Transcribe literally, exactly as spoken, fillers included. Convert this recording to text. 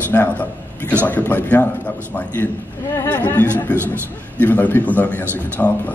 Now that because I could play piano, that was my in to the music business, even though people know me as a guitar player.